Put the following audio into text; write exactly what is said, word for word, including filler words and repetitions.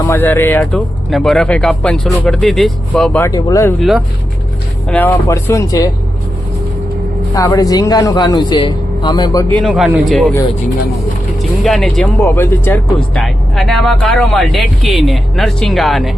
મજા રે આટું ને બરફ એ કાપવાનું ચાલુ કરી દીધી. બ બાટી બોલાવી લો. અને આમાં પરસુન છે, આપણે ઝીંગાનું ખાનું છે, અમે બગીનું ખાનું છે. ઝીંગાનું. ઝીંગા ને જમ્બો બધું ચરકું જ થાય. અને આમાં કારો માલ ડેટકી ને નરસિંગા ને.